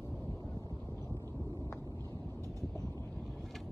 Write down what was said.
(no speech)